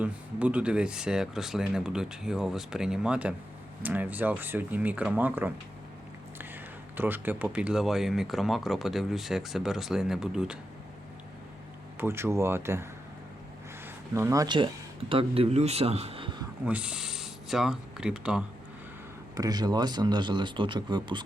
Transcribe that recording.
Буду дивитися, як рослини будуть його восприймати. Взяв сьогодні мікро-макро. Трошки попідливаю мікро-макро, подивлюся, як себе рослини будуть почувати. Ну, наче так дивлюся, ось ця крипта прижилася, навіть листочок випускає.